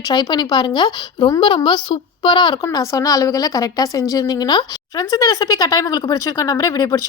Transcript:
Try பண்ணி பாருங்கள், ரொம்ப ரொம்ப சூப்பராக இருக்கும். நான் சொன்ன அளவுகளை கரெக்டாக செஞ்சுருந்தீங்கன்னா. ஃப்ரெண்ட்ஸ், இந்த ரெசிபி கட்டாயம் உங்களுக்கு பிடிச்சிருக்கும் நம்புறேன். வீடியோ பிடிச்சி.